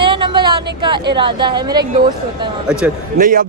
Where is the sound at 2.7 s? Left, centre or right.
Centre.